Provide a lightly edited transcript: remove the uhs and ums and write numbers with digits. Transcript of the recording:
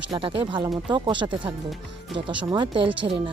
মশলাটাকে ভালো মতো কষাতে থাকবো যত সময় তেল ছেড়ে না।